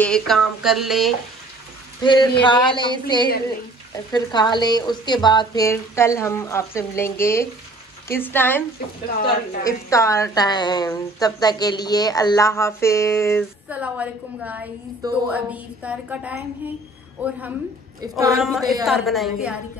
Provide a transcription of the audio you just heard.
ये काम कर लें, फिर खा लें, फिर खा लें, उसके बाद फिर कल हम आपसे मिलेंगे किस टाइम? इफ्तार टाइम। तब तक के लिए अल्लाह हाफिज। अस्सलाम वालेकुम गाइस। तो अभी इफ्तार का टाइम है और हम इफ्तार बनाएंगे। तैयारी।